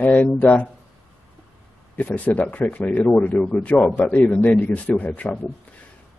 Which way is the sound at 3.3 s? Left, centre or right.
Centre.